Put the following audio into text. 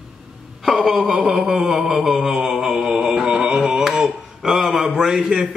Ho ho ho ho ho ho ho ho ho ho ho ho ho ho. Oh, my brain can't.